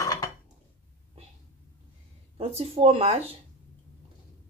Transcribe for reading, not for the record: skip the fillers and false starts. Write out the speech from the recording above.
Yon ti fwomaj.